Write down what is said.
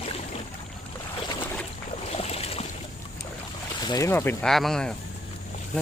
แต่เห็นว่าเป็นปลามั้งนะครับ